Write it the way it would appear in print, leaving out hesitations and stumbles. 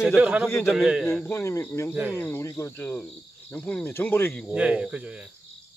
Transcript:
제대로 하는 그게 이제 분들, 예, 예. 명풍님 우리 그 저 명풍님이 정보력이고. 예, 그죠, 예.